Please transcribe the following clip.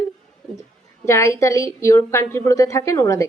যারা Italy, Europe কান্ট্রিগুলোতে থাকেন ওরা।